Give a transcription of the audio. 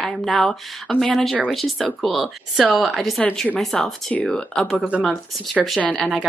I am now a manager, which is so cool. So I decided to treat myself to a book of the month subscription, and I got